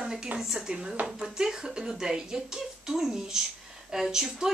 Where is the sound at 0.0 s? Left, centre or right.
Centre.